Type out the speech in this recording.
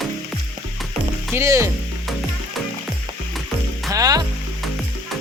কিরে? হ্যাঁ।